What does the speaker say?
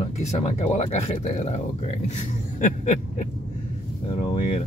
Aquí se me acabó la cajetera, ok. Pero mira.